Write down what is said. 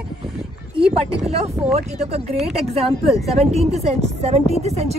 ఈ particular fort ఇది ఒక great example. 17th century.